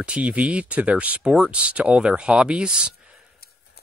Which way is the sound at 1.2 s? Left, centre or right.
Centre.